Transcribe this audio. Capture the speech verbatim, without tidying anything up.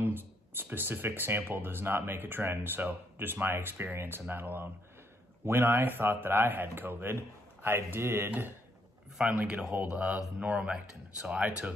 Specific sample does not make a trend, so just my experience in that alone. When I thought that I had COVID, I did finally get a hold of Noromectin. So I took